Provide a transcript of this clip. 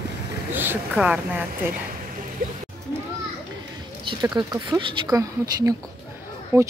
Шикарный отель. Здесь такая кафешечка, очень, очень.